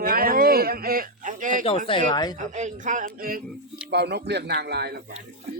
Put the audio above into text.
เขาเจ้าใส่หลายครับ เองข้าวเอง เบานกเรียกนางลายแล้วก่อน